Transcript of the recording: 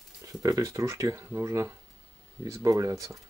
От этой стружки нужно избавляться.